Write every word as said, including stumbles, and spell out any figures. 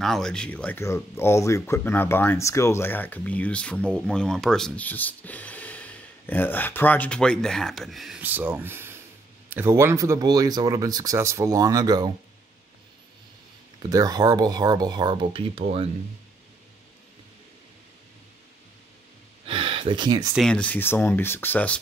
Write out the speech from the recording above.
Technology, like uh, all the equipment I buy and skills I got could be used for more, more than one person. It's just a project waiting to happen. So if it wasn't for the bullies, I would have been successful long ago. But they're horrible, horrible, horrible people, and they can't stand to see someone be successful.